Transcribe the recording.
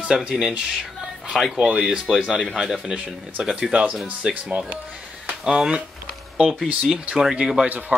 17-inch high quality display. It's not even high definition. It's like a 2006 model. Old PC, 200 gigabytes of hard.